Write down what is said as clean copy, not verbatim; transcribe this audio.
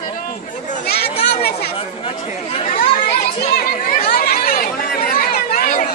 Ya, doble. Doble.